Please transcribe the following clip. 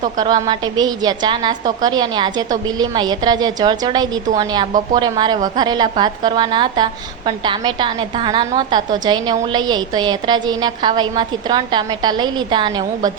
કરવા માટે બેસી ગયા. ચા નાસ્તો કરી અને આજે તો બિલ્લીમાં યતરાજે જળ ચડાવી દીધું અને આ બપોરે મારે વઘારેલા ભાત કરવાના હતા, પણ ટામેટાં અને ધાણા નહોતા તો જઈને હું લઈ આવી. તો યતરાજે એના ખાવા એમાંથી 3 ટામેટાં લઈ લીધા અને હું બધી.